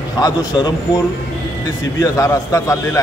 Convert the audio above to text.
हा जो शरणपूर ते CBS हा रस्ता चाललेला.